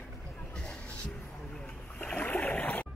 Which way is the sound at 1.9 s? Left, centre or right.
Left.